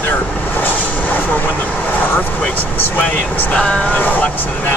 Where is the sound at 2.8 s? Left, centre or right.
Left.